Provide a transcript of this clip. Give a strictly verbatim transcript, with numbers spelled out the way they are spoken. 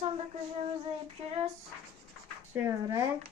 Son dokunuşumuzu yapıyoruz. Şöyle.